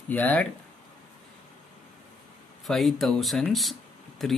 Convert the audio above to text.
Add 5 thousands, 3.